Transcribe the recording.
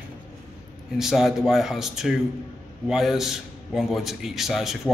Inside the wire has two wires, one going to each side, so if